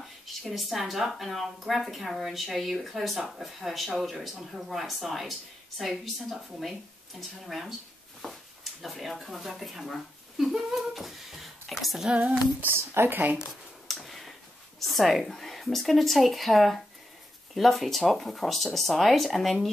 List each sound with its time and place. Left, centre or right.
0.3 s a woman's voice: centre
8.2 s speech: centre
8.8 s speech: centre
12.7 s speech: right
13.8 s tick-tock: centre
14.8 s a woman's voice: centre